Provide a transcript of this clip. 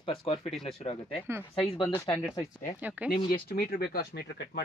Per square feet ಇಂದ ಶುರು ಆಗುತ್ತೆ. ಸೈಜ್ ಬಂದು ಸ್ಟ್ಯಾಂಡರ್ಡ್ ಸೈಜ್ ಇದೆ. ನಿಮ್ಗೆ ಎಷ್ಟು ಮೀಟರ್ ಬೇಕೋ ಅಷ್ಟು ಮೀಟರ್ ಕಟ್.